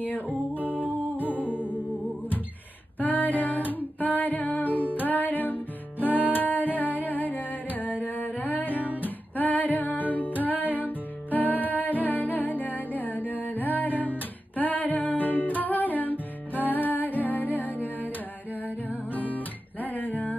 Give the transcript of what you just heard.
يقول بارام بارام بارام بارارارارارارام بارام بارام بارا لا لا لا لا لا بارام بارام بارارارارارام. لا.